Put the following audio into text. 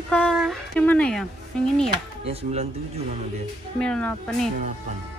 Kak, yang mana ya? Yang ini ya? Yang 97 nama dia. 98 nih. 98.